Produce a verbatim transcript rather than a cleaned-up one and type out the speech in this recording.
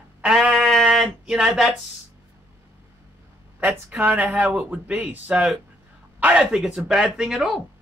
And, you know, that's, that's kind of how it would be. So I don't think it's a bad thing at all.